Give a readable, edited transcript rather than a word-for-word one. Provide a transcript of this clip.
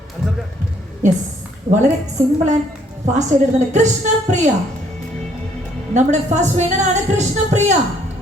Yes, വളരെ simple and fast ആയിട്ട് എടുത്തിട്ടുണ്ട്. കൃഷ്ണപ്രിയ നമ്മുടെ ഫസ്റ്റ് വിന്നറാണ് കൃഷ്ണപ്രിയ.